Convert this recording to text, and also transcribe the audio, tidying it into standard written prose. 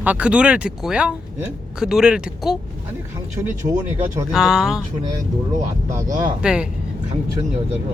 아, 그 노래를 듣고요? 예? 그 노래를 듣고? 아니, 강촌이 좋으니까 저도 이제 강촌에 놀러 왔다가 네. 강촌 여자를.